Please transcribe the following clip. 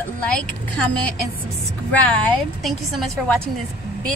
Like, comment, and subscribe. Thank you so much for watching this video.